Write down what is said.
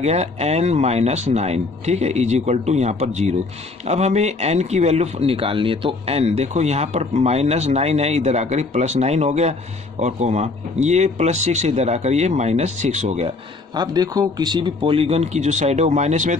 गया n -9, ठीक है, is equal to यहाँ पर 0। अब हमें n की वैल्यू निकालनी है, तो n देखो यहाँ पर -9 है, इधर आकर +9 हो गया और कोमा ये +6 इधर आकर ये -6 हो गया। अब देखो किसी भी पॉलीगन की जो साइड है वो माइनस में।